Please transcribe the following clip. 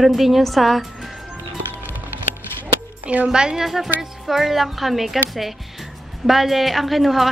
Meron din yung sa... Yun, bale nasa first floor lang kami kasi bale, ang kinuha.